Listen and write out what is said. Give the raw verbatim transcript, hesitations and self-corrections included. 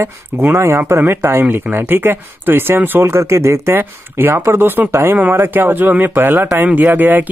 गुणा यहाँ पर हमें टाइम लिखना है, ठीक है। तो इसे हम सोल्व करके देखते हैं। यहाँ पर दोस्तों टाइम हमारा क्या, जो हमें पहला टाइम दिया गया है कि।